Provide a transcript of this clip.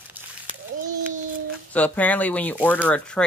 So apparently when you order a tray,